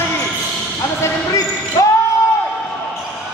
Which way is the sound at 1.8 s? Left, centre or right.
Left.